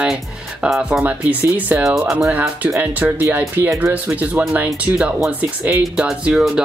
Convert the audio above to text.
my PC. So I'm gonna have to enter the IP address, which is 192.168.0.